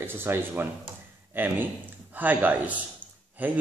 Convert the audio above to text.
Exercise 1. Amy, hi guys. Have you